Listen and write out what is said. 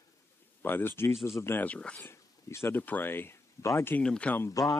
By this Jesus of Nazareth. He said to pray, "Thy kingdom come, thy